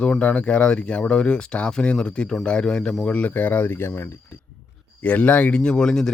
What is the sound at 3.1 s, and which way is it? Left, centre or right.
Speech, left.